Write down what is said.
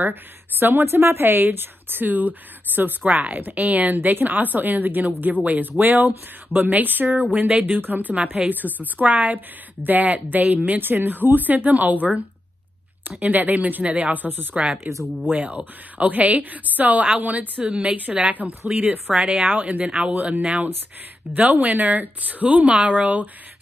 Someone to my page to subscribe, and they can also enter the giveaway as well. But make sure when they do come to my page to subscribe that they mention who sent them over and that they mention that they also subscribed as well. Okay, so I wanted to make sure that I completed Friday out, and then I will announce the winner tomorrow.